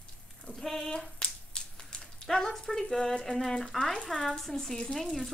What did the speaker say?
Okay, that looks pretty good. And then I have some seasoning.